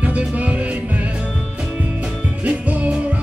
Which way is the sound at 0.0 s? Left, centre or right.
Right.